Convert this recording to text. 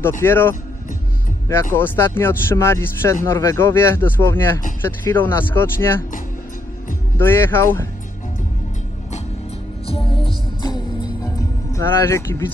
Dopiero jako ostatni otrzymali sprzęt Norwegowie, dosłownie przed chwilą na skocznie dojechał. Na razie kibice.